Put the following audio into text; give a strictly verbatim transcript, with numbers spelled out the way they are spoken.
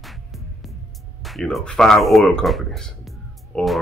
You know, five oil companies or